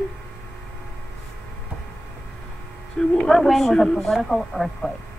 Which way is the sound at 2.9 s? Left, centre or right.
Centre.